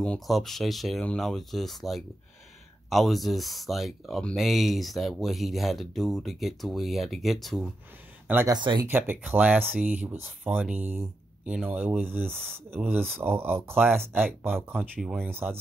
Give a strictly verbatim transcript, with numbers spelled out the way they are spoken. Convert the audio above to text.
On Club Shay Shay, and I was just like, I was just like amazed at what he had to do to get to where he had to get to. And like I said, he kept it classy. He was funny. You know, it was this, it was just a, a class act by Kountry Wayne. So I just